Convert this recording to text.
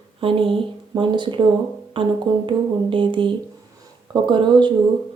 అని మనసులో అనుకుంటూ ఉండేది. ఒకరోజు.